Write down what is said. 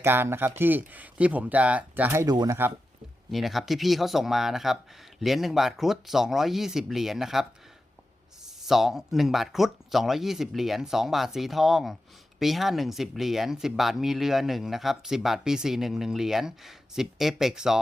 การนะครับที่ผมจะให้ดูนะครับ นี่นะครับที่พี่เขาส่งมานะครับเหรียญ1บาทครุฑ220 เหรียญนะครับ2 1บาทครุฑ220 เหรียญ2บาทสีทอง ปี 51 10 เหรียญ10 บาทมีเรือ1นะครับ10 บาทปี 41 1 เหรียญ10เอเปก